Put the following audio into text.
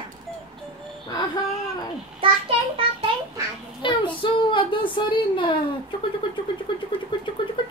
Aham. Tá tentado. Eu sou a dançarina.